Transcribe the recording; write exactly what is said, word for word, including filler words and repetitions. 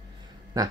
Nah,